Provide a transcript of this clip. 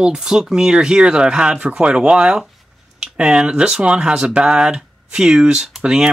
Old Fluke meter here that I've had for quite a while, and this one has a bad fuse for the